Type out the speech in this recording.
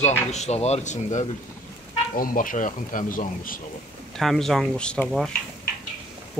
Angus da var içində, bir 10 başa yaxın təmiz angus da var. Təmiz angus da var.